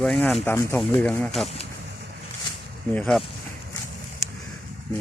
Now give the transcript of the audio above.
วยงามตามท้องเรื่องนะครับ นี่ครับ